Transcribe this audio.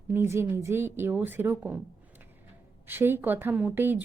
নিজে নিজেই এও সেরকম। সেই কথা মোটেই।